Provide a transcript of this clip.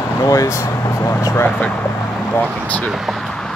Noise, there's a lot of traffic. I'm walking too.